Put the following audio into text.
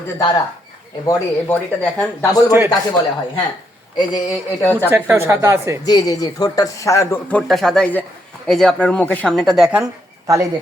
যে দাঁড়া, এই বডিটা দেখান, ডাবল বডি কাকে বলে হয়। হ্যাঁ, এই যে এটা হচ্ছে ঠোঁটটাও সাদা আছে। জি জি জি, ঠোঁটটা সাদা। এই যে আপনার মুখের সামনেটা দেখান, তাহলেই।